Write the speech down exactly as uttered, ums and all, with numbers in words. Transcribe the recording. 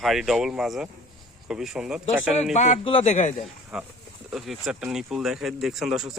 ভারী ডবল মাজা, খুবই সুন্দর। চারটা দর্শক নিপুল বাটগুলো দেখাই দেন। হ্যাঁ, চারটা নিপুল দেখাই দেখছেন দর্শক।